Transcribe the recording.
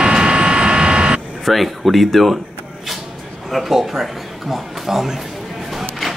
Frank, what are you doing? I'm gonna pull a prank. Come on, follow me.